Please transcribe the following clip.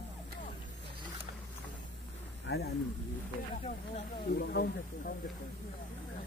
아니, 이거. 가운데.